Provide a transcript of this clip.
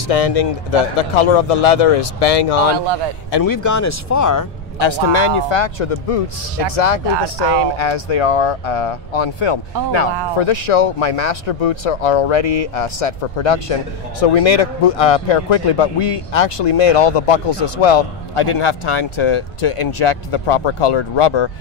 Standing, the color of the leather is bang on. Oh, I love it. And we've gone as far as to manufacture the boots exactly the same as they are on film. Oh, wow. Now, for this show, my master boots are already set for production. So we made a pair quickly, but we actually made all the buckles as well. I didn't have time to inject the proper colored rubber.